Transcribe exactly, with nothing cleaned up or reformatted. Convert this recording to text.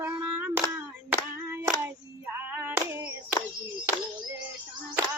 માન્યા રે સજી સોળે.